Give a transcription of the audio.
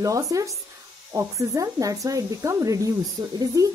Lost its oxygen, that's why it become reduced. So it is the